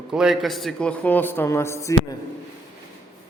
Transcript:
Клейка стеклохолста на стіни.